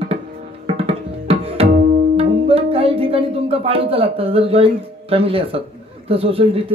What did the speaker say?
मुंबईत काही ठिकाणी तुमका पाळूचा लागतं, जर जॉईंट फॅमिली असत तर सोशल डिस्टन्स.